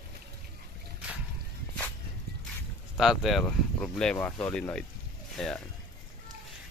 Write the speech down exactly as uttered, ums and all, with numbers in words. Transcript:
Starter, problema, solenoid. Ayan.